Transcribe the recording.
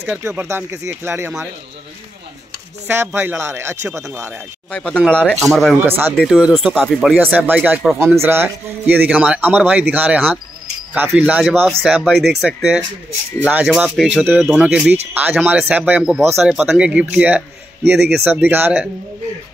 करते हुए वरदान किसी के खिलाड़ी हमारे सैफ भाई लड़ा रहे, अच्छे पतंग लड़ा रहे आज भाई, पतंग लड़ा रहे। अमर भाई उनका साथ देते हुए दोस्तों, काफ़ी बढ़िया सैफ भाई का आज परफॉर्मेंस रहा है। ये देखिए हमारे अमर भाई दिखा रहे हैं हाथ, काफ़ी लाजवाब सैफ भाई देख सकते हैं, लाजवाब पेश होते हुए दोनों के बीच। आज हमारे सैफ भाई हमको बहुत सारे पतंगे गिफ्ट किया है। ये देखिए सब दिखा रहे हैं।